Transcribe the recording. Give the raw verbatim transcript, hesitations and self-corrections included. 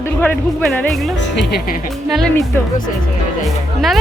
ঘরে ঢুকবে না রে এগুলো, নালে নিত, নালে।